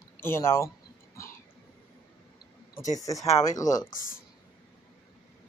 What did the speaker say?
You know, this is how it looks.